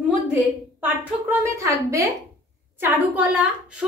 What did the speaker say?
মধ্যে পাঠ্যক্রমে থাকবে চারুকলা,